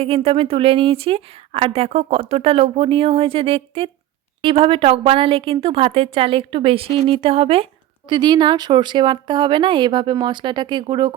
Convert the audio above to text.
কিন্তু আমি তুলে নিয়েছি। আর দেখো কতটা লোভনীয় হয়েছে দেখতে। এইভাবে টক বানালে কিন্তু ভাতের চাল একটু বেশিই নিতে হবে। প্রতিদিন আর সর্ষে বাটতে হবে না, এভাবে মশলাটাকে গুঁড়ো।